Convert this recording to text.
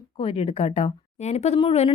കോരിയെടുക്കാം കേട്ടോ. ഞാനിപ്പോൾ അത് മുഴുവൻ.